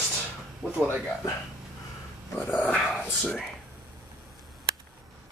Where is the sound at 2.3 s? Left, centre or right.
Left.